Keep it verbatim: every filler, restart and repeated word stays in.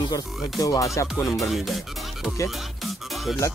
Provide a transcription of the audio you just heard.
कर सकते हो, वहाँ से आपको नंबर मिल जाएगा। Okay, good luck.